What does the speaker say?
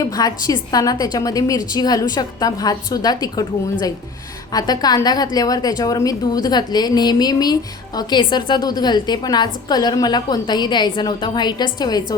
भात शिजताना त्याच्यामध्ये मिरची घालू शकता, भातसुद्धा तिखट होऊन जाईल. आता कांदा घातल्यावर त्याच्यावर मी दूध घातले. नेहमी मी केसरचा दूध घालते, पण आज कलर मला कोणताही द्यायचा नव्हता, व्हाईटच ठेवायचं.